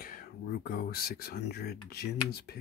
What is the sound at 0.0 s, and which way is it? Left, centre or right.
Speech, left.